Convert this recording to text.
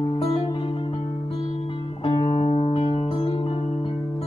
(no speech)